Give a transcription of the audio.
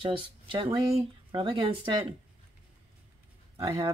Just gently rub against it. I have